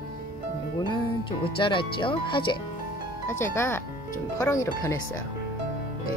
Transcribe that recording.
이거는 좀 웃자랐죠? 화제가 좀 퍼렁이로 변했어요. 네,